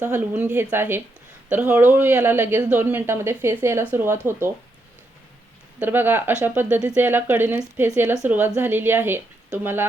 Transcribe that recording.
हलवून घ्यायचं आहे. तर हळूहळू याला लगेच 2 मिनिटांमध्ये फेस यायला सुरुवात होतो. तर बघा, अशा पद्धतीचे याला कडेने फेस यायला सुरुवात झालेली आहे. तुम्हाला.